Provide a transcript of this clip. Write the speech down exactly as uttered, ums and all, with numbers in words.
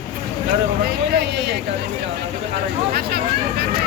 আরে বাবা, কইলাম তো যাইতা, তুমি যাও না, তুমি খারাপ।